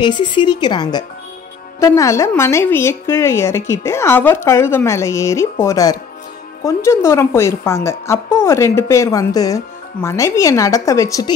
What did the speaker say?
பேசி சிரிக்கிறாங்க. அதனால மனைவியை கீழே இறக்கிட்டு அவர் கழுதை மேலே ஏறி போறார். கொஞ்சம் தூரம் போயிருப்பாங்க. அப்போ ஒரு 2 பேர் வந்து மனைவியை நடக்க வச்சுட்டு